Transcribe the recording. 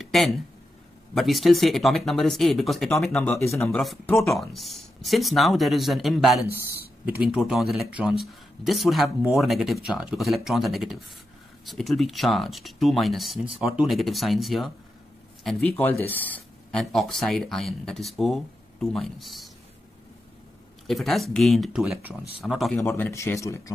10, but we still say atomic number is 8 because atomic number is the number of protons. Since now there is an imbalance between protons and electrons, this would have more negative charge because electrons are negative. So it will be charged 2 minus, means or two negative signs here, and we call this an oxide ion, that is O2 minus. If it has gained 2 electrons. I'm not talking about when it shares 2 electrons.